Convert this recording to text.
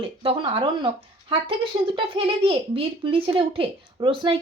তখন আরণ্যক হাত থেকে সিঁদুরটা ফেলে দিয়ে বিয়ের পিঁড়ি ছেড়ে উঠে রোশনাই।